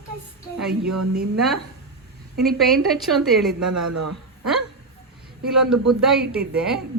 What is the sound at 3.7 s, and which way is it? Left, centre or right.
Speech, right.